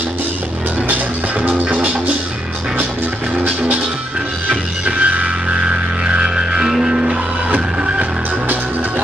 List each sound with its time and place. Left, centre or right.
1.4 s music: right
3.3 s music: right